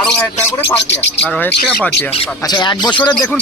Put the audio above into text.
12,000 টাকা করে per pair. 12,000 টাকা পার পেয়ার। আচ্ছা, এক বছরের দেখুন।